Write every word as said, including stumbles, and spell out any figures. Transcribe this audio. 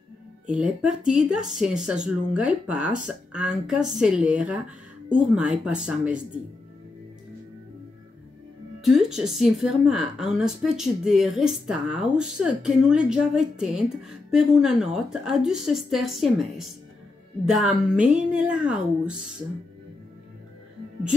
E l'è partida senza slungà il pass, anche se l'era ormai passà mesdì. Tuc si fermà a una specie de rest house che noleggiava i tent per una notte a due sesterzi e mezzo. Da Menelaus.